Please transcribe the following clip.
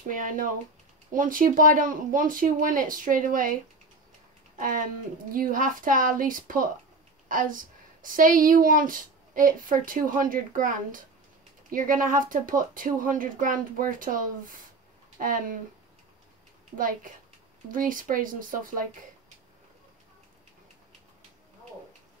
Me, I know. Once you buy them, once you win it straight away, you have to at least put, as say you want it for 200 grand, you're gonna have to put 200 grand worth of like resprays and stuff like.